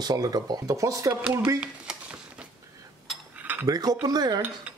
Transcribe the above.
Masala Dabba. The first step will be break open the eggs.